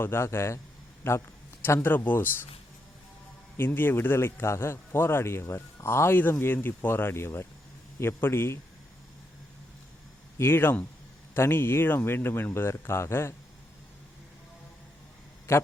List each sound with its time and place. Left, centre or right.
0.0 s a man's voice: left
3.6 s a man's voice: left
10.3 s speech: left
15.5 s speech: left